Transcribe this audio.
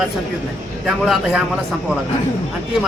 संपत नाही, त्यामुळे आता हे आम्हाला संपावं लागणार आणि ते.